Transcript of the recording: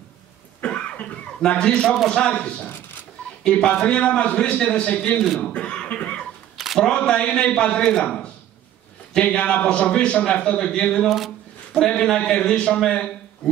Να κλείσω όπως άρχισα. Η πατρίδα μας βρίσκεται σε κίνδυνο. Πρώτα είναι η πατρίδα μας. Και για να αποσοβήσουμε αυτό το κίνδυνο πρέπει να κερδίσουμε.